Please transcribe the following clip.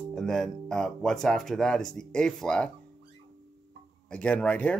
And then what's after that is the A flat. Again, right here.